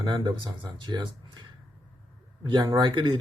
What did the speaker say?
ด้านดาวินสันซานเชส อย่างไรก็ดี